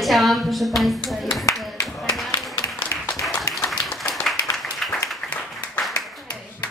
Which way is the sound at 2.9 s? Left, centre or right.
Left.